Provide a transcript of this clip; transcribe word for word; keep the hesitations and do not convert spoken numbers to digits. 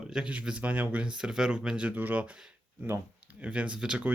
Jakieś wyzwania ogólnie z serwerów będzie dużo, no, więc wyczekujcie.